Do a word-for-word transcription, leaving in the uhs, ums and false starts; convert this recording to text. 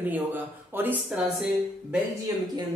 नहीं होगा। और इस तरह से बेल्जियम के अंदर।